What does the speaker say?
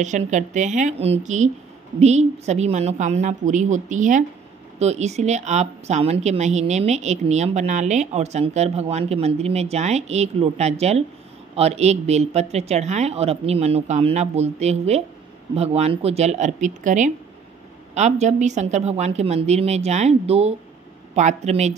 दर्शन करते हैं उनकी भी सभी मनोकामना पूरी होती है। तो इसलिए आप सावन के महीने में एक नियम बना लें और शंकर भगवान के मंदिर में जाएं, एक लोटा जल और एक बेलपत्र चढ़ाएं और अपनी मनोकामना बोलते हुए भगवान को जल अर्पित करें। आप जब भी शंकर भगवान के मंदिर में जाएं, दो पात्र में।